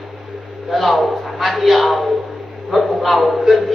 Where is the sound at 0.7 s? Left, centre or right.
Centre.